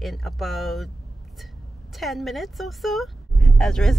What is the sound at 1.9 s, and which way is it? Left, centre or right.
Speech, centre.